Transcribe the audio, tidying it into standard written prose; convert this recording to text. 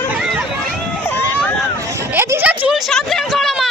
এ দিশা, চুল সাবধান করো মা।